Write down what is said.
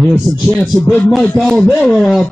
Here's some chance for Big Mike Olivero out.